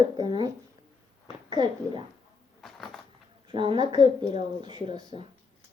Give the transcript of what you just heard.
Demek 40 lira. Şu anda 40 lira oldu şurası.